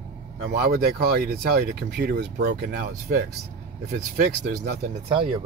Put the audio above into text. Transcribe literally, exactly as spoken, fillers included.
And why would they call you to tell you the computer was broken, now it's fixed? If it's fixed, there's nothing to tell you about.